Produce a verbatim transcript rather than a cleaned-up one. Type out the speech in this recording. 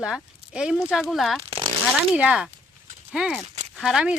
এই মোচাগুলা হারামিরা, হ্যাঁ হারামিরা।